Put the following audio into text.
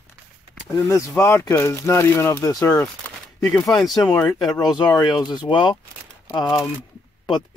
And then this vodka is not even of this earth. You can find similar at Rosario's as well. But